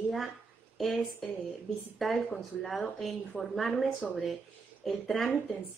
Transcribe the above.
Es visitar el consulado e informarme sobre el trámite en sí.